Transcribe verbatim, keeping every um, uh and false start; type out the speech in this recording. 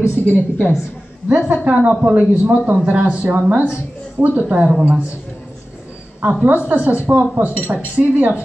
Συγκινητικές. Δεν θα κάνω απολογισμό των δράσεων μας, ούτε το έργο μας. Απλώς θα σας πω πως το ταξίδι αυτό